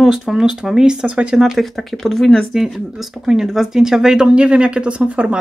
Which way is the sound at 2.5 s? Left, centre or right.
Centre.